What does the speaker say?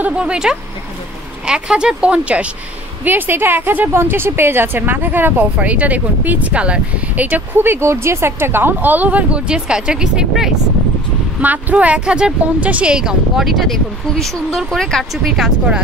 কত পড়বে এটা? 1050। ভিউয়ার্স, এটা 1050-এ পেয়ে যাচ্ছেন, মাথা খারাপ অফার। এটা দেখুন পিচ কালার, এটা খুবই গর্জিয়াস একটা gown, all over gorgeous কাজ। এটা কি সেম প্রাইস? মাত্র 1050-এ এই গাউন। বডিটা দেখুন খুবই সুন্দর করে কারচুপির কাজ করা।